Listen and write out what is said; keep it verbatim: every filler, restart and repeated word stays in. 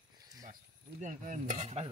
बस। उद्या काय नाही.